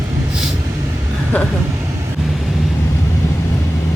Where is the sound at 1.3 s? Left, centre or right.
Left.